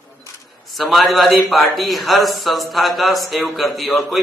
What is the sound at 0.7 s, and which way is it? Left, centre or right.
A man's voice, centre.